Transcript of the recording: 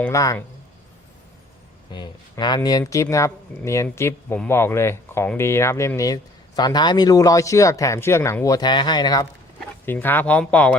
ล่าง นี่งานเนียนกริบนะครับ เนียนกริบผมบอกเลยของดีนะครับเล่มนี้สันท้ายมีรูรอยเชือกแถมเชือกหนังวัวแท้ให้นะครับ สินค้าพร้อมปอก